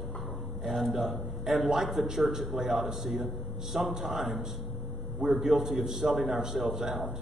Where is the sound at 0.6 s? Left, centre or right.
Centre.